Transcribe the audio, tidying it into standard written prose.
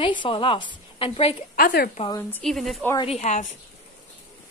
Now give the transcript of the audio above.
May fall off and break other bones even if already have.